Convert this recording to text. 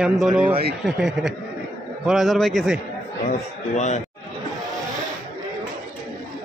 हम दोनों। और अजहर भाई कैसे? बस दुआएं।